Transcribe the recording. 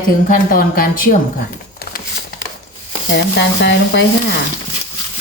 ถึงขั้นตอนการเชื่อมค่ะ ใส่น้ำตาลทรายลงไปค่ะ